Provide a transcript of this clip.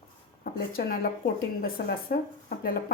आपल्या चण्याला कोटिंग बसेल असं आपल्याला.